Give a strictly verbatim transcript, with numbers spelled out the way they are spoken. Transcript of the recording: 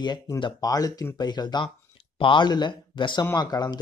இந்த பாலித்தீன் பைகள் தான் பாலில் விஷமாக கலந்து.